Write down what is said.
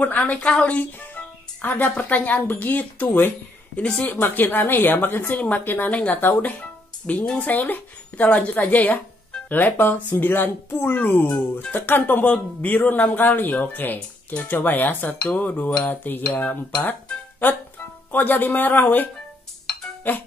Aneh kali. Ada pertanyaan begitu weh. Ini sih makin aneh ya, makin sini makin aneh, nggak tahu deh. Bingung saya deh. Kita lanjut aja ya. Level 90. Tekan tombol biru 6 kali. Oke, kita coba ya. 1, 2, 3, 4. Kok jadi merah weh?